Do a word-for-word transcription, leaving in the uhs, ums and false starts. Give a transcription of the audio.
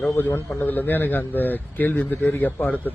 Draupadi one பண்ணதுலேருந்தே எனக்கு அந்த கேள்வி இருந்துட்டே இருக்கு, எப்போ அடுத்த.